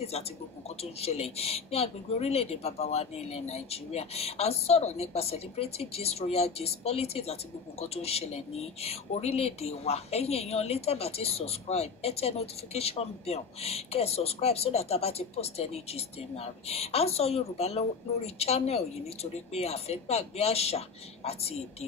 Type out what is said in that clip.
Àti gbogbo nǹkan tó ń ṣẹlẹ̀ ní agbègbè orílẹ̀-èdè bàbá wa ní ilẹ̀ Nàìjíríà. À ń sọ̀rọ̀ nípa celebrity gist, royal gist, politics àti gbogbo nǹkan tó ń ṣẹlẹ̀ ní orílẹ̀-èdè wa. Ẹ̀yin èèyàn lè tẹ́ bá ti subscribe, ẹ tẹ notification bell kẹ́ ẹ subscribe so that a bá ti post any gist, ẹ máa rí. À ń sọ Yorùbá lórí channel yìí nítorí pé a fẹ́ gbàgbé àṣà àti èdè.